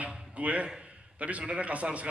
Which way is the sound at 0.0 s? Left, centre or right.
Right.